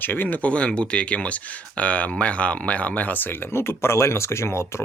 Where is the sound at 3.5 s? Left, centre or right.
Left.